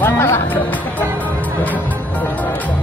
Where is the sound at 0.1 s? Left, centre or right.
Left.